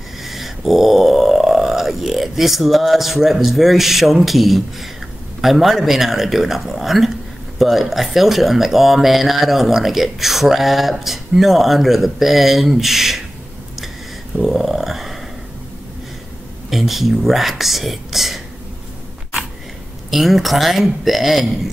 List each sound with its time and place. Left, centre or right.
0.2 s a sound: centre
5.4 s speech: centre
14.4 s speech: centre
16.7 s speech: centre
20.1 s speech: centre